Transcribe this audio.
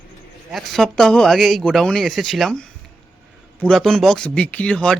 এক সপ্তাহ আগে এই গোডাউনে এসেছিলাম পুরাতন বক্স বিক্রি হওয়ার।